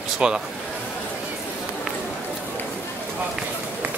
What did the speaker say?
不错的。